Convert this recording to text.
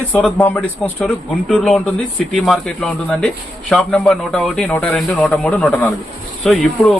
Surat Bombay discount store గుంటూరులో ఉంటుంది, city market లో ఉంటుందండి. Shop number 101, 102, 103, 104. So ఇప్పుడు.